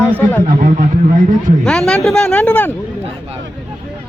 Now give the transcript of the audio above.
কিন্তু না, বল মাঠের বাইরে। Man, man to man, man to man.